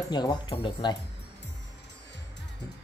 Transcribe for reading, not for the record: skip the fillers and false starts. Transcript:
Nha các bác trong đợt này.